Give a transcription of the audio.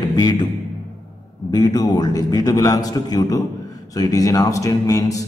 B2 voltage, B2 belongs to Q2, so it is in off state means